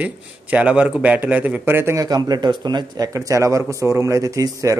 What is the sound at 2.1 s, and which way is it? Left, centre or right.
Speech, right.